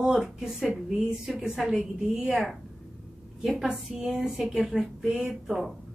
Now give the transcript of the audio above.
Que es servicio, que es alegría, que es paciencia, que es respeto.